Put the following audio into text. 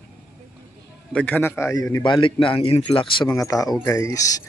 Daghan na kaayo, nibalik na ang influx sa mga tao, guys.